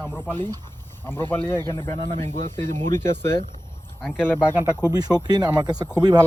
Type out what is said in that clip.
আম্রপালি, আম্রপালি এখানে banana mango আছে, এই যে মরিচ আছে। আঙ্কেলের বাগানটা খুবই শৌখিন, আমার কাছে খুবই ভালো।